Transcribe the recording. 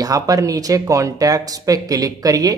यहाँ पर नीचे कॉन्टैक्ट्स पे क्लिक करिए।